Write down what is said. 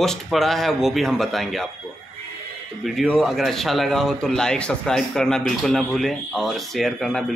Post पड़ा है वो भी हम बताएंगे आपको। तो वीडियो अगर अच्छा लगा हो तो लाइक सब्सक्राइब करना बिल्कुल ना भूलें और शेयर करना।